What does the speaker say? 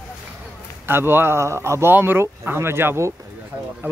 أبو عمرو أحمد جعبوب.